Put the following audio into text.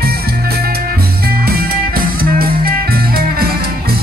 (no speech)